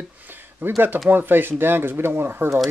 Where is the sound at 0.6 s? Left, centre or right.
Right.